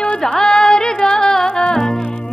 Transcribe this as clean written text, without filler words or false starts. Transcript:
Darda.